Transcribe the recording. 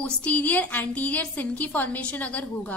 Posterior anterior सिनकी formation अगर होगा।